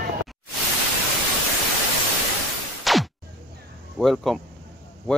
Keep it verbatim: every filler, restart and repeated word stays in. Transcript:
Welcome.